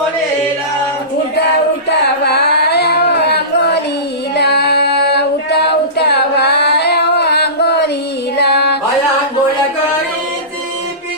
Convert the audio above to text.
उठा उठा बाया अंगोरीला, उठा उठा बाया अंगोरीला. बाया आंघोळ्या करीती.